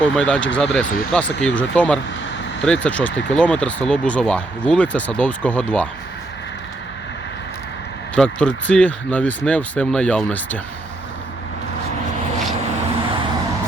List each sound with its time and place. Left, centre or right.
0.0 s speech: centre
8.1 s speech: centre